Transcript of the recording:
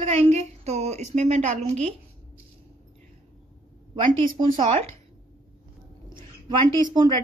लगाएंगे तो इसमें मैं डालूंगी 1 teaspoon salt, 1 teaspoon red।